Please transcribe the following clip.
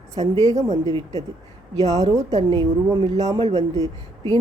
சந்தேகம் வந்துவிட்டது. யாரோ தன்னை உருவமில்லாமல் வந்து.